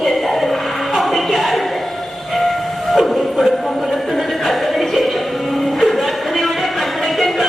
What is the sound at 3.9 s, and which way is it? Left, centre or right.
Music, centre.